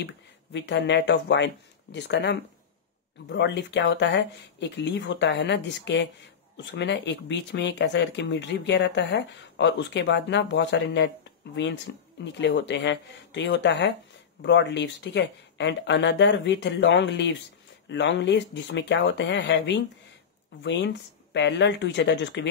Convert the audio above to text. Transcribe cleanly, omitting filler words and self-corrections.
With a net of vein, जिसका ना broad leaf क्या होता है, एक लीफ होता है ना जिसके उसमें ना एक बीच में एक ऐसा करके मिडरिब गया रहता है और उसके बाद ना बहुत सारे नेट वेन्स निकले होते हैं, तो ये होता है ब्रॉड लीव्स, ठीक है। And another with long leaves, long leaves जिसमें क्या होते हैं, having veins parallel to each other, जिसके।